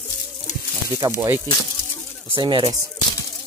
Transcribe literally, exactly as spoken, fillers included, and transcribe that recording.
Uma dica boa aí que você merece.